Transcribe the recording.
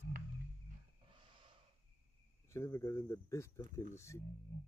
She never goes in the best in the sea.